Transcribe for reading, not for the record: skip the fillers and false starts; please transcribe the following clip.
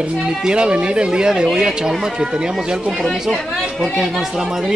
Permitiera venir el día de hoy a Chalma, que teníamos ya el compromiso, porque nuestra madrina.